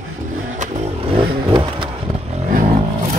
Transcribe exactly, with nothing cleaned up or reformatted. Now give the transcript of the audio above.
(no speech)